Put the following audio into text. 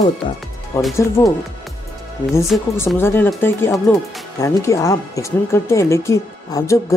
होता। और इधर वो नेज़ुको को समझाने लगता है कि आप लोग यानी कि आप एक्सप्लेन करते हैं, लेकिन आप जब।